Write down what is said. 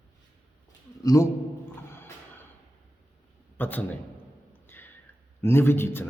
Ну, пацани, не ведіться.